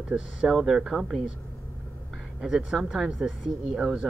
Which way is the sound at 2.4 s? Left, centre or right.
Centre.